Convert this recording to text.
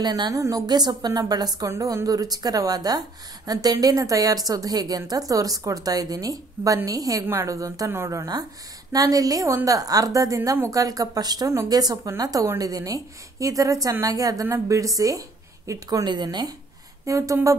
ನಾನು ನುಗ್ಗೆ ಸೊಪ್ಪನ್ನು ಬಳಸ್ಕೊಂಡು ಒಂದು ರುಚಿಕರವಾದ ತಿಂಡಿನ ತಯಾರಿಸೋದು ಹೇಗೆ ಅಂತ ತೋರಿಸ್ಕೊಡ್ತಾ ಇದ್ದೀನಿ. ಬನ್ನಿ ಹೇಗೆ ಮಾಡೋದು ಅಂತ ನೋಡೋಣ. ನಾನಿಲ್ಲಿ ಒಂದು ಅರ್ಧದಿಂದ ಮುಕ್ಕಾಲು ಕಪ್ಪಷ್ಟು ನುಗ್ಗೆ ಸೊಪ್ಪನ್ನು ತಗೊಂಡಿದ್ದೀನಿ. ಈ ಥರ ಚೆನ್ನಾಗಿ ಅದನ್ನು ಬಿಡಿಸಿ ಇಟ್ಕೊಂಡಿದ್ದೀನಿ. ನೀವು ತುಂಬ